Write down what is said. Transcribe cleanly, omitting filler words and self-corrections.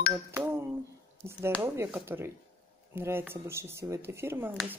Потом здоровье, который нравится больше всего этой фирмы.